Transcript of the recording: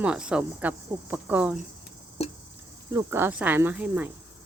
เหมาะสมกับอุปกรณ์ ลูกก็เอาสายมาให้ใหม่